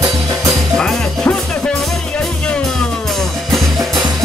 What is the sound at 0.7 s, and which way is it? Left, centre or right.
Music, centre.